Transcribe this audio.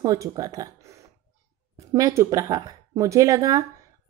हो चुका था। मैं चुप रहा। मुझे लगा।